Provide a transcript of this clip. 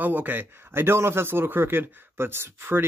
Oh, okay. I don't know if that's a little crooked, but it's pretty